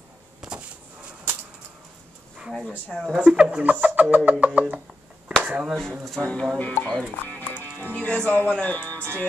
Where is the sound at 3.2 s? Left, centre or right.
Centre.